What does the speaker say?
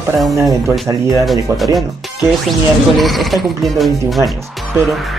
Para una eventual salida del ecuatoriano, que este miércoles está cumpliendo 21 años, pero